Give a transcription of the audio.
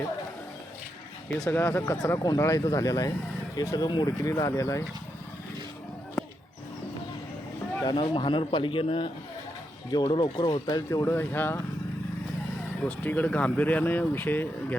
हे सगळं असा कचरा कोंडाळा इथं झालेला आहे. हे सगळं मोडकळीला आलेलं आहे. त्यानं महानगरपालिकेनं जेवढं लवकर होता येईल तेवढं ह्या गोष्टीकडे गांभीर्याने विषय घेतला.